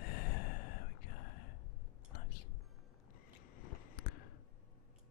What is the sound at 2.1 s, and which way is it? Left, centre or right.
Music, left.